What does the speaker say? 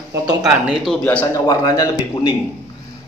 Motong kane itu biasanya warnanya lebih kuning.